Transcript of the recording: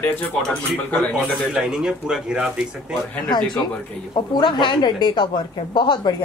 Attach है, cotton मलमल का लाइनिंग की लाइनिंग है, पूरा घेरा आप देख सकते हैं। और हैंड अड्डे का वर्क है ये, और पूरा हैंड अड्डे का वर्क है। बहुत बढ़िया।